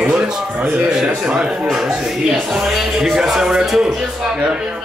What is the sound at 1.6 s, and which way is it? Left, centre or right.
Speech, centre.